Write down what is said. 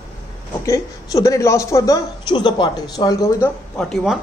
Okay, so then it will ask for the choose the party. So I'll go with the party 1.